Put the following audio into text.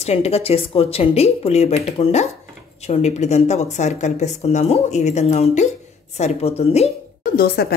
ఇన్స్టెంట్గా చేసుకోవచ్చండి, పులియబెట్టకుండా. చూడండి, ఇప్పుడు ఇదంతా ఒకసారి కలిపేసుకుందాము. ఈ విధంగా ఉంటే సరిపోతుంది. దోశ.